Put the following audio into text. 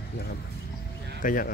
นะครับ ก็ยัง